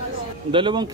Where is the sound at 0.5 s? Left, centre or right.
Centre.